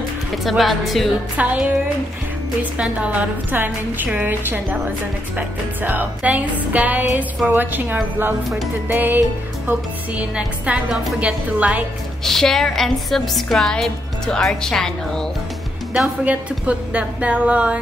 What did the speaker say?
It's about to tired. We spent a lot of time in church and that was unexpected. So thanks guys for watching our vlog for today. Hope to see you next time. Don't forget to like, share, and subscribe to our channel. Don't forget to put the bell on.